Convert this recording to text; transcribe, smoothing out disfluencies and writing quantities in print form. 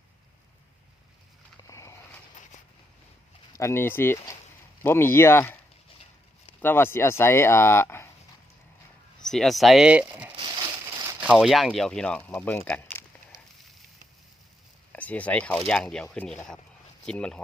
อันนี้สิบ่มีเหยื่อ แต่ว่าสิอาศัย เขาย่างเดียวพี่น้องมาเบิ่งกัน สิอาศัยเขาย่างเดียวขึ้นนี่แหละครับ กินมันหอม